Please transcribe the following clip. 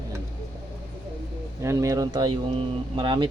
Yan. Yan, meron tayong marami.